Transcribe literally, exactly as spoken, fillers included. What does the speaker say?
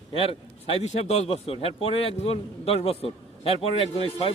এর সাইদি সাহেব দশ বছর, এর পরে একজন দশ বছর, এর পরে একজন, এই ছয়।